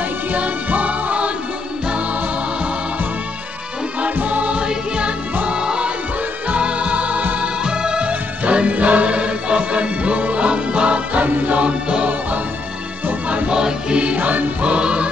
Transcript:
Khian hon hun na kong khar moi khian hon hun na. Kan Lalpa kan hmu ang ba kan lawm to ang kong khar moi khi an hon.